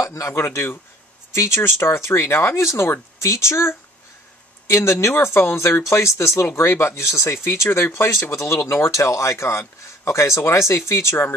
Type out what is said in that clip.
Button, I'm going to do feature star 3. Now I'm using the word feature. In the newer phones, they replaced this little gray button used to say feature. They replaced it with a little Nortel icon. Okay, so when I say feature, I'm